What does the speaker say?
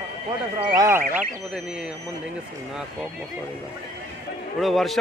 Photos రాకపోతే నీ అమ్మని దెంగిస్తుంది, నా కోపం వస్తుంది. ఇంకా ఇప్పుడు వర్షం.